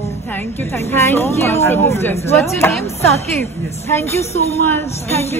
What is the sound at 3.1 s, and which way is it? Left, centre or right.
Speech, left.